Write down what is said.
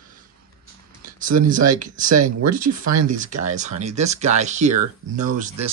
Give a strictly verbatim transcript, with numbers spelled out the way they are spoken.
So then he's like saying, where did you find these guys, honey? This guy here knows this.